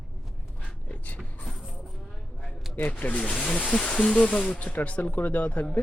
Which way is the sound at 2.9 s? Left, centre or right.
Left.